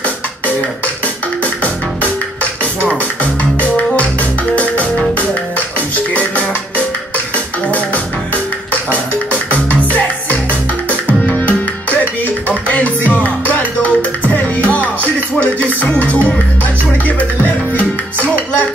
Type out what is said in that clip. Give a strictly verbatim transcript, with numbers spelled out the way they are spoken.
Yeah. What's wrong? Are you scared now? Uh, sexy. Baby, I'm N Z, Bando, Telly. She just wanna do small talk. I just wanna give her the lengthy. Smoke like.